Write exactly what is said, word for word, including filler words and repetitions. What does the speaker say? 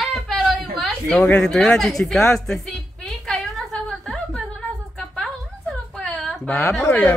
Pero igual. Como que si tuviera chichicaste. Si, si pica y uno está soltero, pues uno se escapado, uno se lo puede dar. Va, pero ya.